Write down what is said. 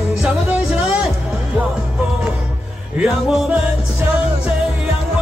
小观众一起来！让我们向着阳光。